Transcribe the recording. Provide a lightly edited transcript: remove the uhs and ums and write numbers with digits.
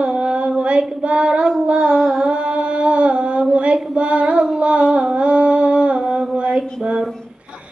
Akbar, Allahu Akbar, Allahu Akbar.